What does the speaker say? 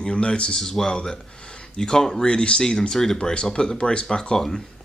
You'll notice as well that you can't really see them through the brace. I'll put the brace back on.